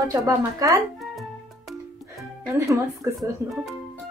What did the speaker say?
Coba makan. なんでマスクするの？